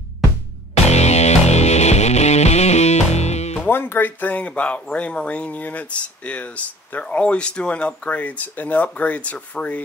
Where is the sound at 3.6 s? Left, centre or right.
Left.